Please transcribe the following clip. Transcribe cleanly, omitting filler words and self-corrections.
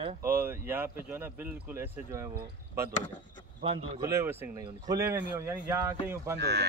और यहाँ पे जो है ना बिल्कुल ऐसे जो है वो बंद हो जाए, बंद हो जाए, खुले हुए सिंग नहीं होने, खुले हुए नहीं हो, यानी यहाँ आके यूँ बंद हो जाए।